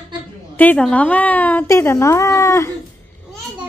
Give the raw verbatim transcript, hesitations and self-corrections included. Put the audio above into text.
Tí tao nó mà, tí tao nó.